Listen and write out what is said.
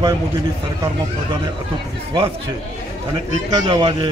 મોદીની સરકારમાં પ્રજાને અતૂટ વિશ્વાસ છે અને એક જ અવાજે.